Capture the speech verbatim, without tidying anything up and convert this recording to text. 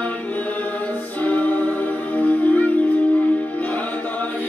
Besar.